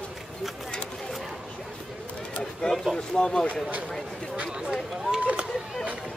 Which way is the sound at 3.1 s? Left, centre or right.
Left.